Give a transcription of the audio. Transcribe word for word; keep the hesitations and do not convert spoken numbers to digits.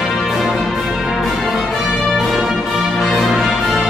(no speech)